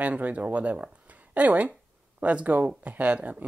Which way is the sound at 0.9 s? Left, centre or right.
Right.